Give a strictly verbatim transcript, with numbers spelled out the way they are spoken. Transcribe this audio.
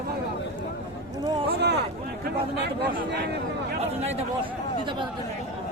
কোনো।